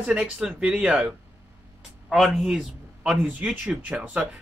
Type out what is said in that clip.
An excellent video on his YouTube channel. So